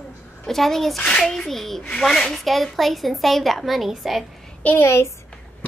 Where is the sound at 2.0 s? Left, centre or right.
Centre.